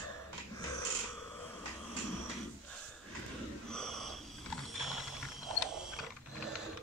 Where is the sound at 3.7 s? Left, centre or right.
Centre.